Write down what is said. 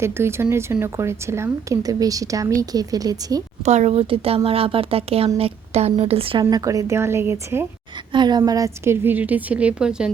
দুইজনের জন্য করেছিলাম, কিন্তু বেশিটা আমিই খেয়ে ফেলেছি। পরবর্তীতে আমার আবার তাকে অন্য একটা নুডলস রান্না করে দেওয়া লেগেছে। আর আমার আজকের ভিডিওটি ছিল এই পর্যন্ত।